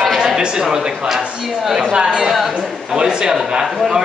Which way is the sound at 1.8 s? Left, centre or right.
Right.